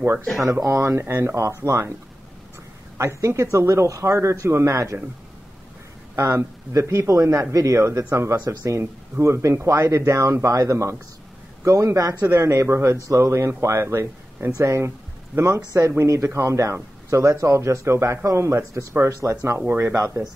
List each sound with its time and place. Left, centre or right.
0.4 s speech: right
3.0 s a man's voice: right
6.1 s a man's voice: right